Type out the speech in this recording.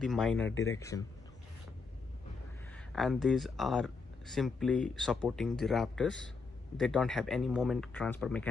The minor direction, and these are simply supporting the rafters. They don't have any moment transfer mechanism.